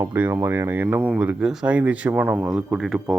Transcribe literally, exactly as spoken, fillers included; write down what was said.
அப்படிங்கிற மாதிரியான எண்ணமும் இருக்குது. சாய் நிச்சயமாக நம்மளை வந்து கூட்டிகிட்டு போவார்.